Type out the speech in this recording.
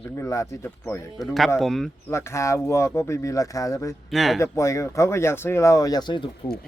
ถึงเวลาที่จะปล่อยก็ดู ครับ ว่า ผม ราคาวัวก็ไม่มีราคาใช่ไหม น่ะ เขาจะปล่อยเขาก็อยากซื้อเราอยากซื้อถูก